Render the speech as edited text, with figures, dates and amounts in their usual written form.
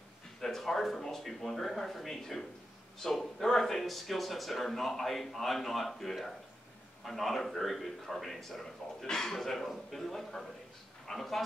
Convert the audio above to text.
That's hard for most people and very hard for me too. So there are things, skill sets that are not, I'm not good at. I'm not a very good carbonate sedimentologist because I don't really like carbonates. I'm a